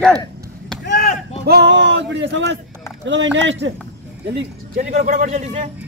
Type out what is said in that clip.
बहुत बढ़िया, शाबाश। चलो भाई नेक्स्ट, जल्दी जल्दी करो फटाफट जल्दी से।